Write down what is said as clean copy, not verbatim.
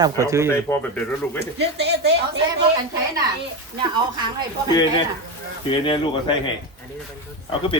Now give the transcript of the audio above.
ขอชื่ออยู่ ใส่พอแบบเด็ดแล้วลูกเอ้ย เตะเตะ เอาใส่พ่อกันใช้น่ะเนี่ยเอาหางให้พ่อกันใช้น่ะ ถือเนี่ยลูกก็ใส่ให้ เอาก็เป็น